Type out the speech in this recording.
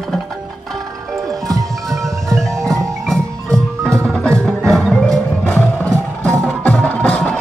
(no speech)